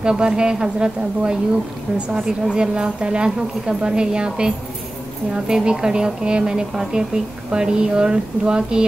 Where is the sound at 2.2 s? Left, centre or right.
Centre.